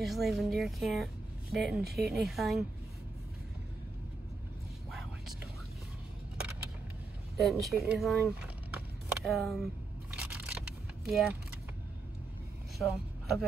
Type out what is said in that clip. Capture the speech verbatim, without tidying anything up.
Just leaving deer camp. Didn't shoot anything. Wow, it's dark. Didn't shoot anything. Um, yeah. So, hope.